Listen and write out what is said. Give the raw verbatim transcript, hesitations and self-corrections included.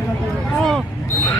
Oh.